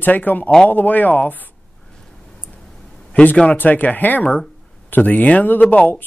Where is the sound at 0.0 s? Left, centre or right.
Left.